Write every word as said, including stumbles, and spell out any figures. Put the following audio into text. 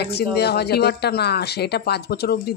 Vaccine দেওয়া হয় যাতে ফিভারটা না আসে। এটা পাঁচ বছর অবধি।